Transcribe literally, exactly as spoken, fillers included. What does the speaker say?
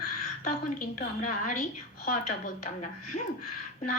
তখন কিন্তু আমরা আর এই হটা বলতাম না। হুম না।